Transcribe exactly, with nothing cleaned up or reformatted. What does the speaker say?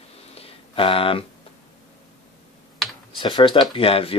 Um, so first up you have